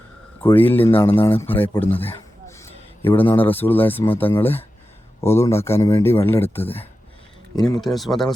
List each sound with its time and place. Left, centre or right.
0.5 s speech: centre
0.9 s speech: left
1.2 s a man's voice: centre
7.9 s speech: centre